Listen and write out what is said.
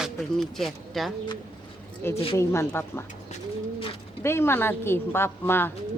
তারপরে নিচে একটা, এই যে বেইমান বাপ মা, বেইমান আর কি বাপ মা।